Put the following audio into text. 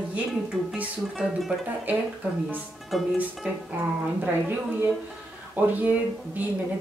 ये भी to piece suit था, दुपट्टा एंड कमीज़, कमीज़ पे एम्ब्रॉयडरी हुई है और ये भी मैंने।